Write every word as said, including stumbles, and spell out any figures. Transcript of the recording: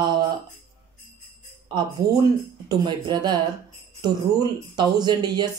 A boon to my brother to rule thousand years.